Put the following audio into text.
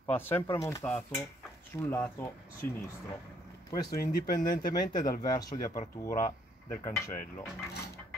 Va sempre montato sul lato sinistro, questo indipendentemente dal verso di apertura del cancello.